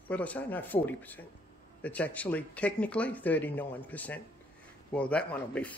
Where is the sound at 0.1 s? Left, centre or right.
Centre.